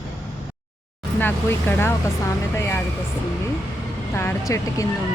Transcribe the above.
నాకు ఇక్కడ ఒక సామెత యాదికొస్తుంది. తాడి చెట్టు కింద.